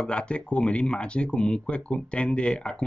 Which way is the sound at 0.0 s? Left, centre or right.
Left.